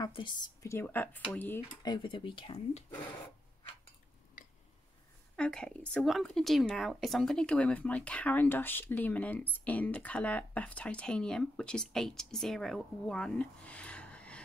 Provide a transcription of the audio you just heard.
Have this video up for you over the weekend. Okay, so what I'm going to do now is I'm going to go in with my Caran d'Ache Luminance in the colour Buff Titanium, which is 801.